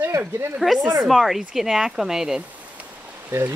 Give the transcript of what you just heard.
There, get in the water. Chris is smart. He's getting acclimated. Yeah.